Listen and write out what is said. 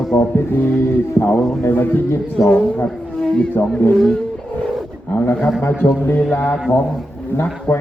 ประกอบพิธีเผาในวันที่ 22 ครับ 22 เดือนนี้ เอาละครับมาชมลีลาของนักแกว่ง